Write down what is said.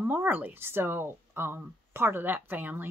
Marley. So part of that family.